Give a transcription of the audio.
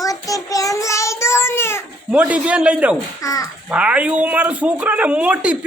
મોટી પેન લઈ દો ને. મોટી પેન લઈ દઉં? હા. ભાઈઓ, મારા છોકરાને મોટી.